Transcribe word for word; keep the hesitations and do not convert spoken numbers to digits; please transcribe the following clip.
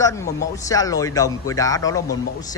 Một mẫu xe lồi đồng cối đá, đó là một mẫu xe.